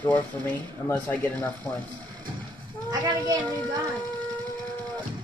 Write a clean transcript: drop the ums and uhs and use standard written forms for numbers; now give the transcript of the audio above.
Door for me, unless I get enough points. I gotta get a new gun.